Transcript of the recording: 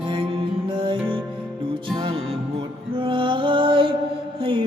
แห่งไหน ดูช่างโหดร้ายให้